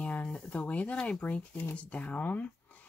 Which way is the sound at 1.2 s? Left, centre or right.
Left.